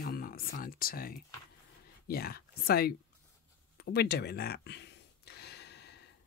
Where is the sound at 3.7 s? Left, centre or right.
Left.